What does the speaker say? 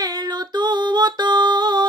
Lo tuvo todo.